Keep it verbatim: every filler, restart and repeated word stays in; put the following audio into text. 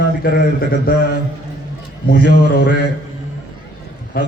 ಅಧಿಕಾರಿಗಳಿರ್ತಕ್ಕಂಥ ಮುಜಾವರ್ ಅವರೇ.